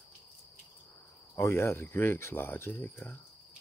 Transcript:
Oh yes, Greeks logic.